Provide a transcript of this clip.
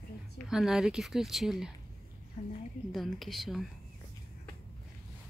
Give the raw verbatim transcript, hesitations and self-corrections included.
Фонарики включили. Фонарики. Danke schön.